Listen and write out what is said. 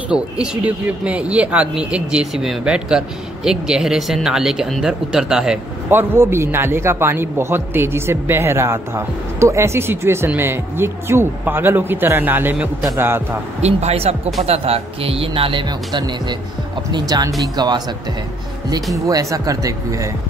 तो इस video clip में ये आदमी एक जेसीबी में बैठकर एक गहरे से नाले के अंदर उतरता है और वो भी नाले का पानी बहुत तेज़ी से बह रहा था। तो ऐसी सिचुएशन में ये क्यों पागलों की तरह नाले में उतर रहा था? इन भाई साहब को पता था कि ये नाले में उतरने से अपनी जान भी गंवा सकते हैं, लेकिन वो ऐसा करते क्यों है?